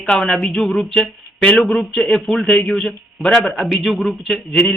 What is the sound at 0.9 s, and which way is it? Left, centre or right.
Speech, centre.